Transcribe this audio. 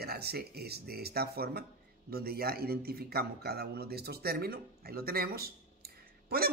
C es de esta forma, donde ya identificamos cada uno de estos términos. Ahí lo tenemos. Podemos